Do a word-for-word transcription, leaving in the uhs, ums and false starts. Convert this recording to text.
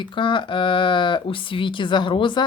Яка е, у світі загроза.